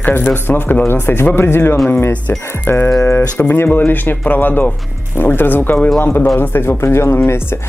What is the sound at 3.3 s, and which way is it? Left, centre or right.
Speech, left.